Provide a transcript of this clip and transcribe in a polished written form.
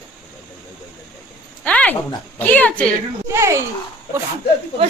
এই কি আছে? এই। ও।